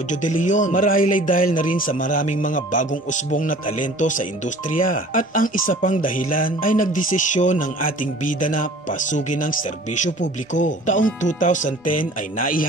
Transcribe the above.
De Leon. Marahil ay dahil na rin sa maraming mga bagong usbong na talento sa industriya. At ang isa pang dahilan ay nagdesisyon ng ating bida na pasukin ang serbisyo publiko. Taong 2010 ay